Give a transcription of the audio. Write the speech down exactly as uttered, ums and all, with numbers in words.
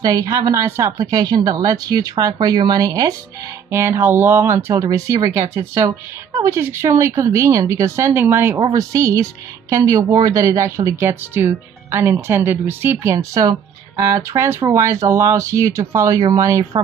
They have a nice application that lets you track where your money is and how long until the receiver gets it. So, which is extremely convenient because sending money overseas can be a worry that it actually gets to unintended recipients. So, uh, TransferWise allows you to follow your money from